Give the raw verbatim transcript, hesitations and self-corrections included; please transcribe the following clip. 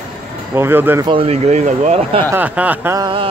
Vamos ver o Dani falando inglês agora.